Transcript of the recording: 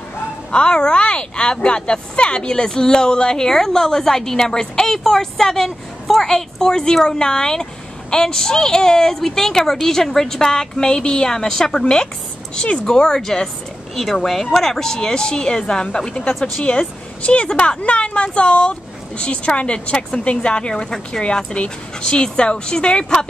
All right, I've got the fabulous Lola here. Lola's ID number is A4748409, and she is, we think, a Rhodesian Ridgeback, maybe a Shepherd mix. She's gorgeous either way, whatever she is, but we think that's what she is. She is about 9 months old. She's trying to check some things out here with her curiosity. She's very puppy.